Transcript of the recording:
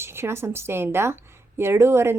ಶಿಕ್ಷಣ ಸಂಸ್ಥೆಯಿಂದ 2.5.